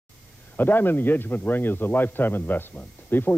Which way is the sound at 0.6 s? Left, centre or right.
Left.